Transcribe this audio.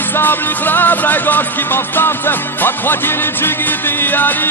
Сабли храброй горстки повстанцев подхватили джигиты и Али.